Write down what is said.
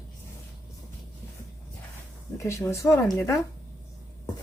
이렇게 하시면 수월합니다.